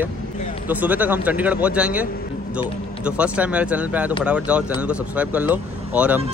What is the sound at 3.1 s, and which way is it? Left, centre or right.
Speech, centre.